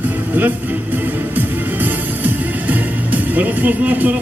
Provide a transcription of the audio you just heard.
Rozpoznawczo.